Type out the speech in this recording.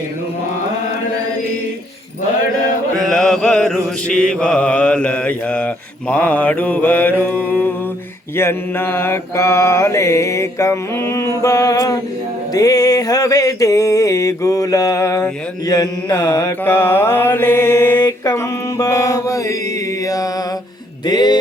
ಮಾಡಲಿ ಬಡವರು ಶಿವಾಲಯ ಮಾಡುವರು. ಎನ್ನ ಕಾಲೇ ಕಂಬ, ದೇಹವೇ ದೇಗುಲ, ಎನ್ನ ಕಾಲೇ ಕಂಬವಯ್ಯ.